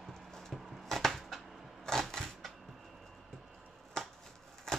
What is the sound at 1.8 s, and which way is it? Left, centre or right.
Typewriter, centre.